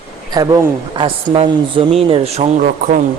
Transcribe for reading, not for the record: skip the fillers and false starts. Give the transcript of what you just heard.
এবং আসমান জমিনের সংরক্ষণ।